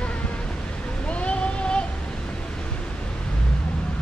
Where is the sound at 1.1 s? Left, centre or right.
Left.